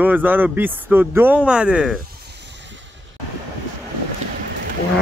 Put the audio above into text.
2022 اومده.